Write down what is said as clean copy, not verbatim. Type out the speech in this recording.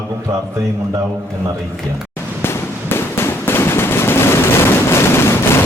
പ്രാർത്ഥനയും ഉണ്ടാവും എന്നറിയിക്കുകയാണ്.